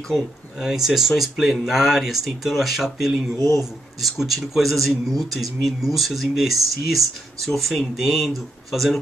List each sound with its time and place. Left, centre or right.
0.1 s speech: centre
3.3 s speech: left
4.0 s speech: centre